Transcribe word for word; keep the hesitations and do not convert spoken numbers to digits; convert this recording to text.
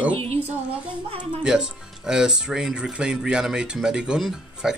Oh. You use all of them. Yes. Uh, Strange Reclaimed Reanimator Medigun. Fact.